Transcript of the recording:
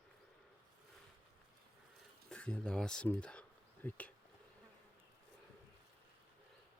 드디어 나왔습니다. 이렇게.